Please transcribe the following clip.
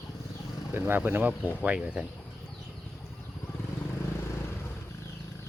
เพิ่นว่าเพิ่นเอามาปลูกไว้ว่าซั่น